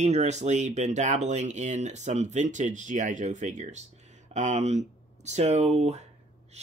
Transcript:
Dangerously been dabbling in some vintage G.I. Joe figures. So